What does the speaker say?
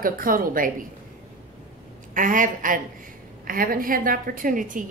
A cuddle baby. I haven't had the opportunity.